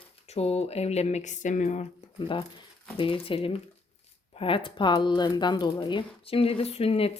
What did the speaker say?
Çoğu evlenmek istemiyor. Bunu da belirtelim. Hayat pahalılığından dolayı. Şimdi de sünnet.